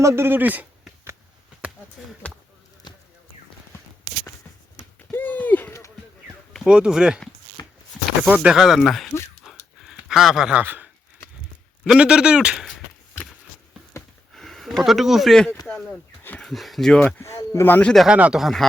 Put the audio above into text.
দূরে উঠিস। ও তো উপরে এ পথ দেখা যার না, হাফ আর হাফ। ধরে ধরে ধরে উঠ। কতটুকু উপরে জিও, কিন্তু মানুষে দেখা না তখন।